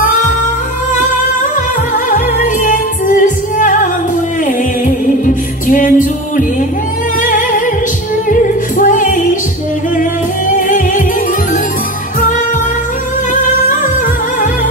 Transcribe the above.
燕子相偎，卷珠帘是为谁？啊。